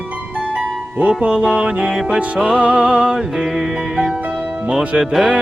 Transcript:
У полоні печалі, може, де.